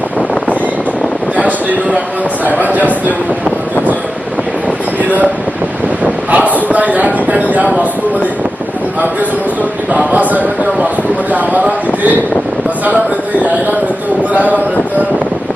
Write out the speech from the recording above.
ही त्या स्टेजवर आपण साहेबांच्या हस्ते त्याचं ओपनिंग केलं. आज सुद्धा या ठिकाणी या वास्तूमध्ये आम्ही भाग्य समजतो की बाबासाहेबांच्या वास्तूमध्ये आम्हाला इथे बसायला मिळतं, यायला मिळतं, उभं राहायला मिळतं.